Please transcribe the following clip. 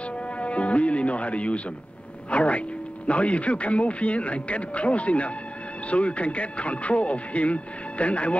Who really know how to use them. All right. Now, if you can move in and get close enough so you can get control of him, then I want.